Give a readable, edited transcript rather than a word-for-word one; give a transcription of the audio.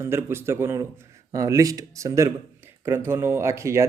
સંદર્ભ પુસ્તકોનું લિસ્ટ, સંદર્ભ ગ્રંથોનો આખી યાદી.